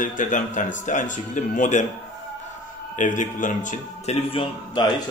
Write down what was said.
Özelliklerden bir tanesi de aynı şekilde modem evde kullanım için. Televizyon dahi.